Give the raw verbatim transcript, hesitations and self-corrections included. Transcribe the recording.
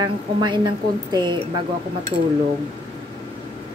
Kumain ng konti bago ako matulog.